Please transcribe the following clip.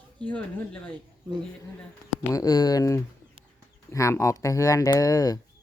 ขี้เหินหึ่นเลยไปเฮ็ดหึ่นเลย มื้ออื่นห้ามออกแต่เฮือนเด้อ